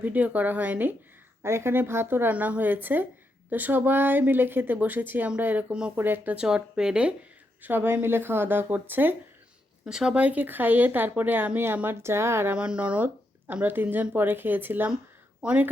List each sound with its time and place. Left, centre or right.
0.0 s speech: centre
1.4 s speech: right
6.3 s speech: centre
7.6 s speech: right
9.8 s speech: centre; by 12.5 s right
12.5 s speech: centre
15.4 s speech: centre